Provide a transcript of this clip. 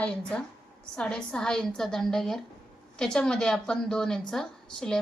Inch, 6.5 inch दंडघेर, त्याच्यामध्ये आपण 2 inch शिलाई.